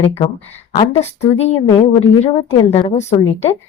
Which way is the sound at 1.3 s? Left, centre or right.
Left.